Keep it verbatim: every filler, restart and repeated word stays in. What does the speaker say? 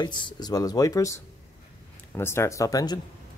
Lights as well as wipers and a start-stop engine.